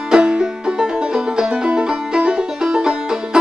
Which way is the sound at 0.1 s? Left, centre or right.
Centre.